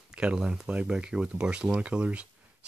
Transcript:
Catalan flag back here with the Barcelona colors.